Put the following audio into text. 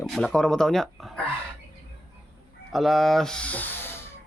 Malakaw ra ba taon niya? Alas.